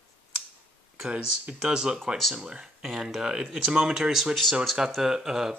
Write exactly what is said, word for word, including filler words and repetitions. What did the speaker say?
because it does look quite similar. And uh, it, it's a momentary switch, so it's got the uh,